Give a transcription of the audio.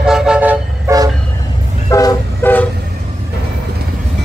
(no speech)